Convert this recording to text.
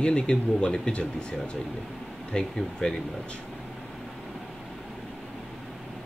लेकिन वो वाले पे जल्दी से आ जाइए। Thank you very much.